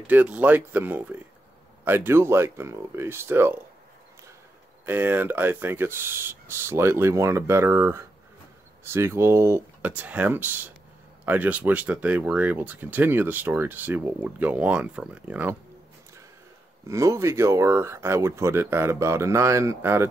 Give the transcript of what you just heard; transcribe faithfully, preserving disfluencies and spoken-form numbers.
Did like the movie. I do like the movie still. And I think it's slightly one of the better sequel attempts. I just wish that they were able to continue the story to see what would go on from it, you know? Moviegoer, I would put it at about a nine out of